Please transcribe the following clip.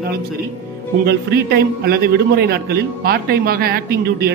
இருந்தாலும் சரி, உங்கள் ஃப்ரீ டைம் அல்லது விடுமுறை நாட்களில் பார்ட் டைமாக ஆக்டிங் டியூட்டி.